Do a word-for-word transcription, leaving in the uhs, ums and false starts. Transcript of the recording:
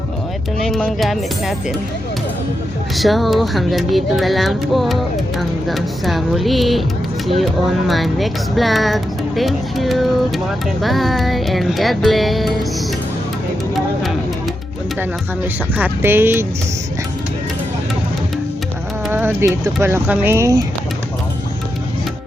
Oh, ito na yung mga gamit natin. So, hanggang dito na lang po. Hanggang sa muli. See you on my next vlog. Thank you. Bye and God bless. Hmm. Punta na kami sa cottage. Ah, dito pala kami.